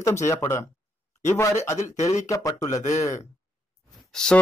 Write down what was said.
செய்யப்படும். இவ்வாறு அதில் தெரிவிக்கப்பட்டுள்ளது.